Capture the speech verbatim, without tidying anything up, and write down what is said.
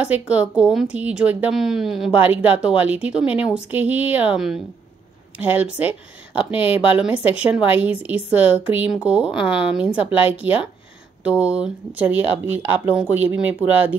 एक कोम थी जो एकदम बारीक दांतों वाली थी, तो मैंने उसके ही हेल्प से अपने बालों में सेक्शन वाइज इस क्रीम को मीन्स अप्लाई किया। तो चलिए अभी आप लोगों को ये भी मैं पूरा।